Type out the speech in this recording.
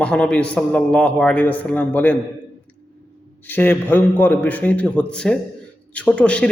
মহানবী সাল্লাল্লাহু আলাইহি ওয়াসাল্লাম বলেন, সে ভয়ঙ্কর বিষয়টি হচ্ছে ছোট শিরক।